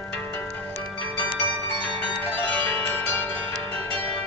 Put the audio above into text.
(no speech)